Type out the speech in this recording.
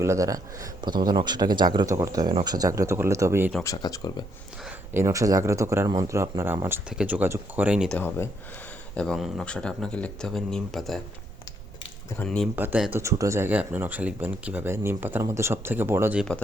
দ্বারা প্রথমত নকশাটাকে জাগ্রত করতে হবে। নকশা জাগ্রত করলে তবেই এই নকশা কাজ করবে। এই নকশা জাগ্রত করার মন্ত্র আপনারা আমার থেকে যোগাযোগ করেই নিতে হবে এবং নকশাটা আপনাকে লিখতে হবে নিম পাতায়। দেখুন, নিম পাতা এত ছোটো জায়গায় আপনি নকশা লিখবেন কীভাবে? নিম পাতার মধ্যে সবথেকে বড় যে পাতা।